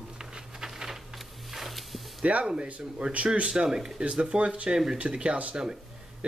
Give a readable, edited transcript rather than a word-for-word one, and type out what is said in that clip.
The abomasum, or true stomach, is the fourth chamber to the cow's stomach.